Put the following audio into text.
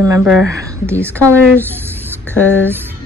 Remember these colors because